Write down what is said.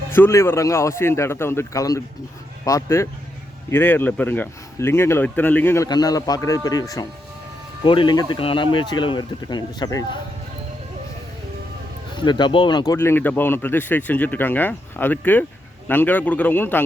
சூர்லி வர்றவங்க அவசியம் இந்த இடத்த வந்து கலந்து பார்த்து இறையரில் பெறுங்க. லிங்கங்களை இத்தனை லிங்கங்களை கண்ணால் பார்க்குறது பெரிய விஷயம். கோடி லிங்கத்துக்கான முயற்சிகளை அவங்க எடுத்துகிட்டு இருக்காங்க இந்த சபை. இந்த தபோவனம் கோடிலிங்க தபோவனம் பிரதிஷ்டை செஞ்சுட்ருக்காங்க. அதுக்கு நன்கொடை கொடுக்குறவங்களும்.